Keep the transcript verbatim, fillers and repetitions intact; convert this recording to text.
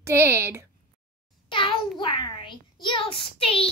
Dead. Don't worry, you'll stay.